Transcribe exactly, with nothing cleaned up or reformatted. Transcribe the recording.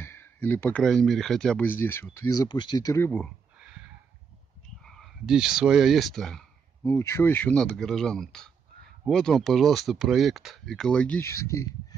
Или, по крайней мере, хотя бы здесь вот. И запустить рыбу. Дичь своя есть-то. Ну, что еще надо горожанам-то? Вот вам, пожалуйста, проект экологический.